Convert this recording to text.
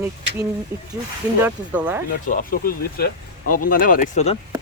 1300, 1400 dolar. 1469 litre. Ama bunda ne var ekstradan?